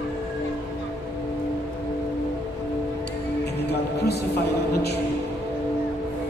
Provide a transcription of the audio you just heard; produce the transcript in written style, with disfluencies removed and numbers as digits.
And he got crucified on a tree.